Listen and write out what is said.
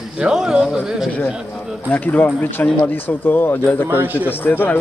Jo, to věřím. Takže nějaký dva Angličani mladí jsou to a dělají takový ty testy. Je to na.